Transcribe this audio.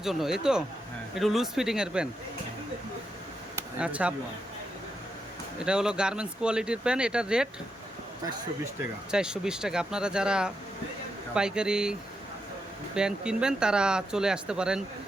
জন্য, এই তো? হ্যাঁ। একটু লুজ ফিটিংয়ের প্যান্ট। আচ্ছা, এটা হলো গার্মেন্টস কোয়ালিটির প্যান্ট। এটার রেট 420 টাকা। 420 টাকা। আপনারা যারা পাইকারি প্যান্ট কিনবেন তারা চলে আসতে পারেন।